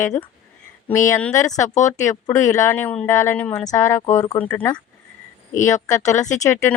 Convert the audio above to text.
మీ అందరి సపోర్ట్ ఎప్పుడు ఇలానే ఉండాలని మనసారా కోరుకుంటున్నా. ఈ యొక్క తులసి చెట్టును.